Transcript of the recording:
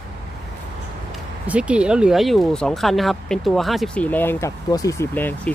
อิเซกิเราเหลืออยู่ 2 คันนะครับ เป็นตัว 54 แรงกับตัว 40 แรง